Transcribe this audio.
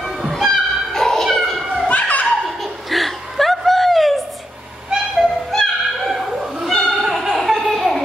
Bubbles!